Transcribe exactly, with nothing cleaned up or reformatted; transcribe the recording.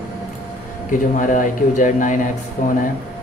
कि जो हमारा I Q Z nine X phone है।